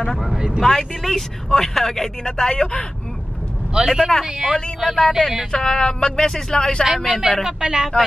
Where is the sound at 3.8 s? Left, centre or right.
Right.